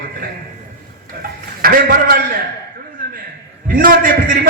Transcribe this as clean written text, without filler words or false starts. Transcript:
அவன் பரவாயில்ல. இன்னொருத்த எப்படி தெரியுமா?